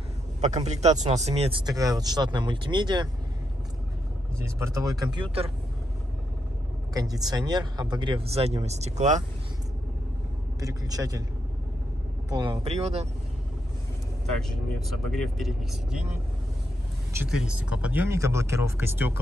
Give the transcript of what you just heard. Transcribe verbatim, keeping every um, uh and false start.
По комплектации у нас имеется такая вот штатная мультимедиа. Здесь бортовой компьютер, кондиционер, обогрев заднего стекла, переключатель полного привода. Также имеется обогрев передних сидений, четыре стеклоподъемника, блокировка стекол.